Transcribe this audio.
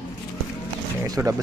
Ini sudah.